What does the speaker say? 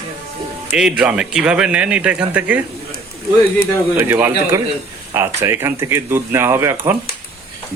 এই ড্রামে কিভাবে নেন এটা এখান থেকে? ওই যে বালতি করে। আচ্ছা, এখান থেকে দুধ নেওয়া হবে এখন।